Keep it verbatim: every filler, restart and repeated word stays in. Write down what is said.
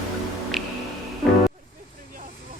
Прив'язував.